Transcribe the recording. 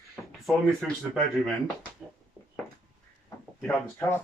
If you follow me through to the bedroom end, you have this carpet.